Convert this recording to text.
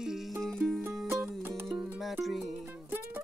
You in my dream.